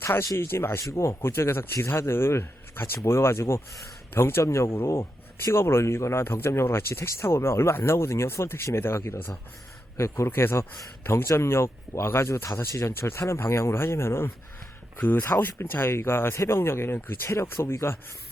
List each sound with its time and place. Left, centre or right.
0.2 s speech: left
0.9 s speech: left
2.0 s speech: left
4.8 s speech: left
10.0 s speech: left
13.1 s speech: left
14.9 s speech: left
15.2 s speech: left
16.3 s speech: left
17.2 s speech: left
17.7 s speech: left